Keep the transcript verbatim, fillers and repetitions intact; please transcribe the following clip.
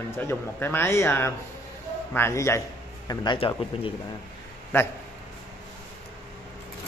Mình sẽ dùng một cái máy à, mài như vậy. Mình để cho cô chú anh chị bạn đây.